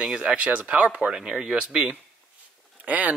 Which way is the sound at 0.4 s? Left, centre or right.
Right.